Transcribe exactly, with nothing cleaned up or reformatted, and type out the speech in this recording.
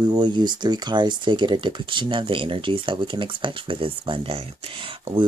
We will use three cards to get a depiction of the energies that we can expect for this Monday. We